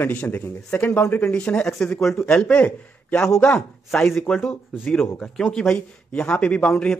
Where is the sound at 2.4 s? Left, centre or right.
Centre.